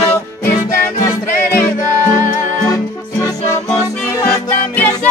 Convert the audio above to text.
Esta es nuestra heredad. Si somos hijos también.